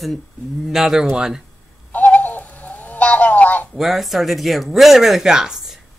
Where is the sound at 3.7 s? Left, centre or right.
Centre.